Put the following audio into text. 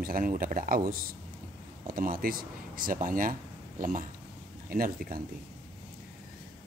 Misalkan udah pada aus, otomatis hisapannya lemah. Ini harus diganti.